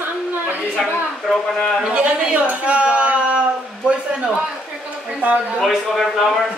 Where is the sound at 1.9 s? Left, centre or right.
Right.